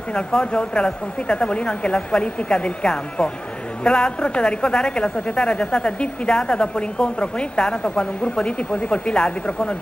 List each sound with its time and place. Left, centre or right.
0.1 s a woman's voice: left